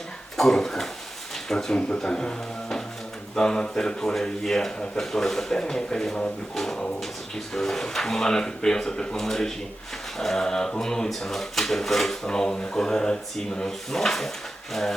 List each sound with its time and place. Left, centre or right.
0.3 s speech: centre